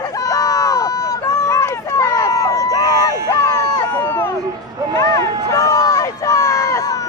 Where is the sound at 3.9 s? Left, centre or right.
Left.